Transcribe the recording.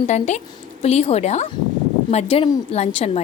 ఏంటంటే పులిహోర, మధ్యాహ్నం లంచ్ అనమాట.